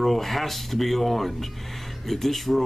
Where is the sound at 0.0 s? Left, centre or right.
Centre.